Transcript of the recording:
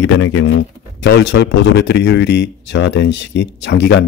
밴의 경우 겨울철 보조 배터리 효율이 저하된 시기 장기간.